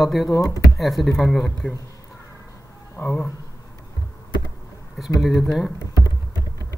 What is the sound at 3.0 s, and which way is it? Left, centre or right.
Speech, left.